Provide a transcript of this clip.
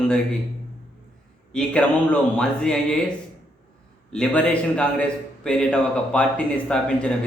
అందరికీ. ఈ క్రమంలో మాజీ ఐఏఎస్, లిబరేషన్ కాంగ్రెస్ పేరిట ఒక పార్టీని స్థాపించిన.